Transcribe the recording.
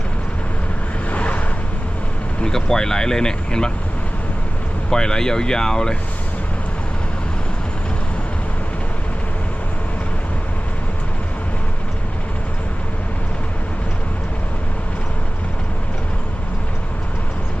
นี่ก็ปล่อยไหลเลยเนี่ย เห็นปะ ปล่อยไหลยาวๆเลย